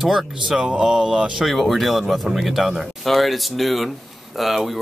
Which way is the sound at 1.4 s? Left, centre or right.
Centre.